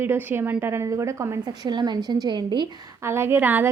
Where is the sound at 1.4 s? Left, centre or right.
Right.